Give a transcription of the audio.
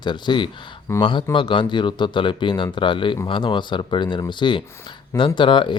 ಸಂಚರಿಸಿ ಮಹಾತ್ಮ ಗಾಂಧಿ ವೃತ್ತ ತಲುಪಿ ನಂತರ ಅಲ್ಲಿ ಮಾನವ ಸರಪಳಿ ನಿರ್ಮಿಸಿ ನಂತರ.